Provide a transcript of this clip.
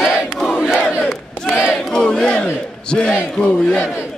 Dziękujemy! Dziękujemy! Dziękujemy!